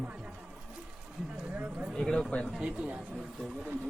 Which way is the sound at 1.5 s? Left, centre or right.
Right.